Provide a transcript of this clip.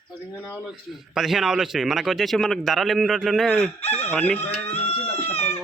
15 ఆవులు వచ్చినాయి. 15 ఆవులు వచ్చినాయి. మనకు వచ్చేసి మనకు ధరలు ఏం రేట్లు ఉన్నాయి అవన్నీ? 75 నుంచి 1,10,000.